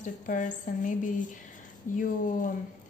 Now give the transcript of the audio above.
Person, maybe you